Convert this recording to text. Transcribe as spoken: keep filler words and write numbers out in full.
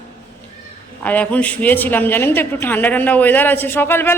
আর এখন শুয়েছিলাম জানেন তো, একটু ঠান্ডা ঠান্ডা ওয়েদার আছে সকালবেলা।